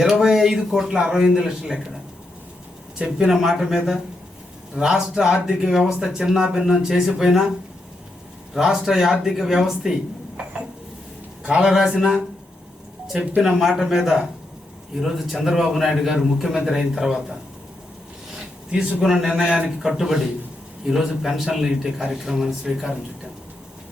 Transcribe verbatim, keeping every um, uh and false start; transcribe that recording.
ఇరవై ఐదు కోట్ల అరవై ఎనిమిది లక్షలు ఎక్కడ? చెప్పిన మాట మీద రాష్ట్ర ఆర్థిక వ్యవస్థ చిన్నాభిన్నం చేసిపోయినా, రాష్ట్ర ఆర్థిక వ్యవస్థ కాలరాసిన చెప్పిన మాట మీద ఈరోజు చంద్రబాబు నాయుడు గారు ముఖ్యమంత్రి అయిన తర్వాత తీసుకున్న నిర్ణయానికి కట్టుబడి ఈరోజు పెన్షన్లు ఇచ్చే కార్యక్రమాన్ని శ్రీకారం చుట్టాం.